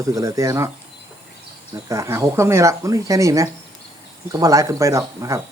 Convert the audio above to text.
ซื้อกันแล้วแต่เนาะ แล้วก็56เท่านี้ละมันมีแค่นี้ไหม มันก็บ่หลายเกินไปดอกนะครับ